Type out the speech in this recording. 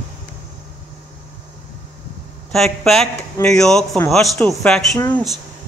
Take back New York from hostile factions.